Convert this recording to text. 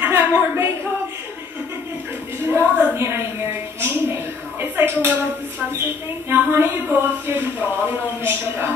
Got more makeup. All the nanny Mary Kay makeup. It's like a little dispenser thing. Now, honey, you go upstairs and throw all the old makeup out.